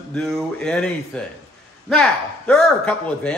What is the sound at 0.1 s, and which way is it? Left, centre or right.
Speech, centre.